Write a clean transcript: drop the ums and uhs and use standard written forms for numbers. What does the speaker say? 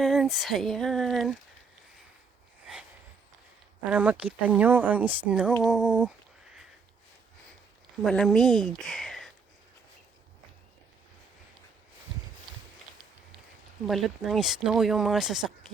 Ayan. Para makita nyo ang snow. Malamig. Balot ng snow yung mga sasakyan.